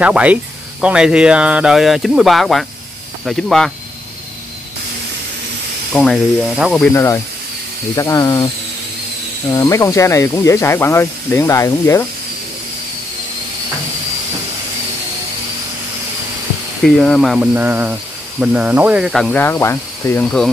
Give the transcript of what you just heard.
67. Con này thì đời 93 các bạn, đời 93. Con này thì tháo cabin ra rồi. Thì chắc mấy con xe này cũng dễ xài các bạn ơi, điện đài cũng dễ lắm. Khi mà mình nối cái cần ra các bạn thì thường thường.